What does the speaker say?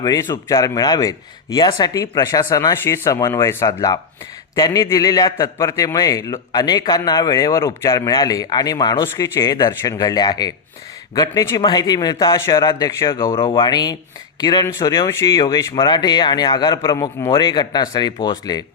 वेळीच उपचार मिळावेत यासाठी प्रशासनाशी समन्वय साधला. त्यांनी दिलेल्या तत्परतेमुळे अनेकांना वेळेवर उपचार मिळाले आणि माणुसकीचे दर्शन घडले आहे. घटनेची माहिती मिळताच शहराध्यक्ष गौरव वाणी, किरण सूर्यवंशी, योगेश मराठे आणि आगार प्रमुख मोरे घटनास्थळी पोहोचले.